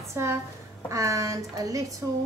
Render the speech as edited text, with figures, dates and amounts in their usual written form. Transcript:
And a little